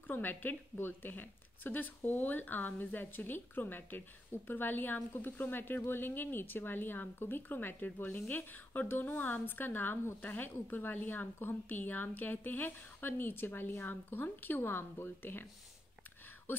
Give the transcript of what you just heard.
Chromatid बोलते हैं। So this whole arm is actually chromatid. ऊपर वाली आर्म को भी क्रोमेटिड बोलेंगे, नीचे वाली आर्म को भी क्रोमेटिड बोलेंगे, और दोनों आर्म्स का नाम होता है, ऊपर वाली आर्म को हम पी आर्म कहते हैं और नीचे वाली आर्म को हम क्यू आर्म बोलते हैं।